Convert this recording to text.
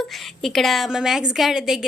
ఇక్కడ మా max gourd దగ్గర.